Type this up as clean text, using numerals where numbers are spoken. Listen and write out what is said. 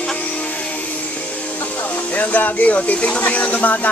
Ayan, gagi, oh. Titingnan mo yan ang dumadaan.